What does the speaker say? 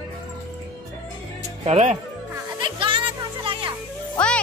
अरे हाँ, अरे गाना कहाँ चला गया? ओए।